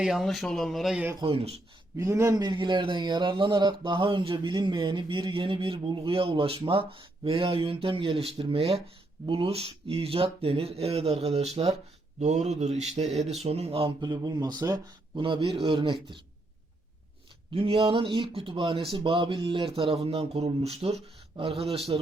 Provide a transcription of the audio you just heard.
Yanlış olanlara Y koyunuz. Bilinen bilgilerden yararlanarak daha önce bilinmeyeni yeni bir bulguya ulaşma veya yöntem geliştirmeye buluş, icat denir. Evet arkadaşlar, doğrudur. İşte Edison'un ampulü bulması buna bir örnektir. Dünyanın ilk kütüphanesi Babililer tarafından kurulmuştur. Arkadaşlar.